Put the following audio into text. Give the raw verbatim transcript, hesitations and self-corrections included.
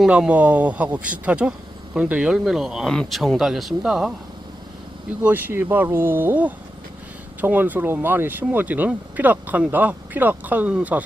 나무하고 비슷하죠? 그런데 열매는 엄청 달렸습니다. 이것이 바로 정원수로 많이 심어지는 피라칸다 피라칸사스.